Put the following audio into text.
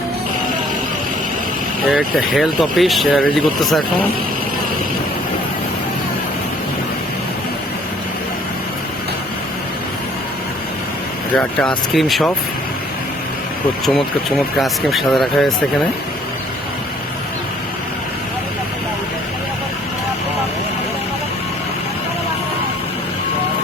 একটা health office ready করতেছে এখন। এটা একটা ice cream shop, খুব চমৎকার চমৎকার আইসক্রিম সাজা রাখা হয়েছে এখানে।